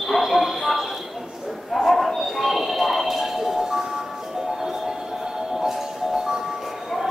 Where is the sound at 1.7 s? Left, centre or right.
Centre.